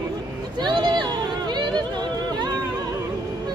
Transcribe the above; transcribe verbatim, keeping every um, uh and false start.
Until the other kid is knocked down.